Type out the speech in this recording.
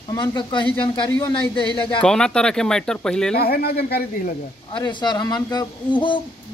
हमन के कहीं जानकारियो नहीं दे जा। कौना तरह के मैटर पहले ले? काहे ना जानकारी दिहला जा? अरे सर, हमन के उहो।